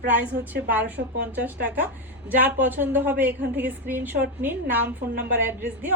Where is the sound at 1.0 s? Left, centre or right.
Right.